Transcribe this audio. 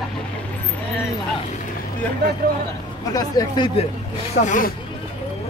Markaas eegtay dee. Saas.